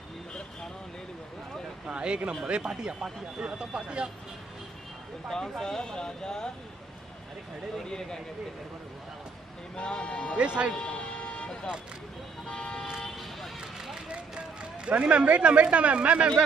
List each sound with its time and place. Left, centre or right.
1.9 s speech: right
5.6 s speech: centre
7.7 s speech: centre
9.8 s speech: left
10.3 s speech: right
10.7 s music: left
12.4 s speech: left
13.6 s vehicle: centre
14.0 s a man's voice: right